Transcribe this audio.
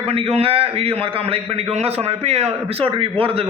பண்ணிக்கோங்க, வீடியோ மறக்காம லைக் பண்ணிக்கோங்க. ஸோ நான் இப்போ எபிசோட் ரிவ்யூ போகிறதுக்கு.